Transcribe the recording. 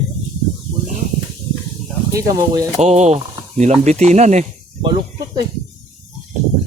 Kita mo, kuya. Oo, nilambitinan eh. Baluktot eh.